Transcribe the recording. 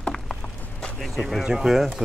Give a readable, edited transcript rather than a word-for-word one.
Super, dziękuję.